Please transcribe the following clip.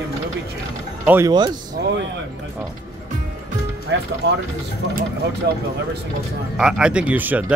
Movie Channel. Oh, he was? Oh, yeah. Oh. I have to audit his hotel bill every single time. I think you should.